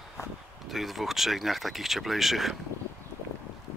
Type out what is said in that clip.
W tych dwóch, trzech dniach takich cieplejszych.